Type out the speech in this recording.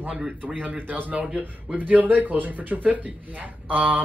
$300,000 deal. We have a deal today closing for $250,000. Yeah.